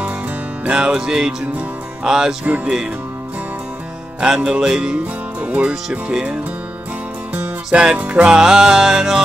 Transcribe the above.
Now his aging eyes grew dim, and the lady that worshipped him sat crying.